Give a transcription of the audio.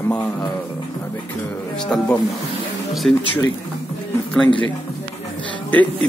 Avec cet album, c'est une tuerie, une flinguerie. Et.